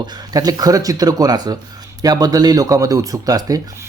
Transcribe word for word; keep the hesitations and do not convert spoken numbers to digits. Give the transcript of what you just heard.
त्यातले खरं चित्र कोणाचं याबद्दलही लोकांमध्ये उत्सुकता असते.